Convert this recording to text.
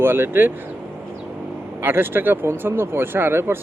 ওয়ালেটে 28 টাকা 55 পয়সা, 2.5%